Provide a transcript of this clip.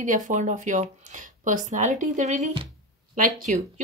They are fond of your personality. They really like you.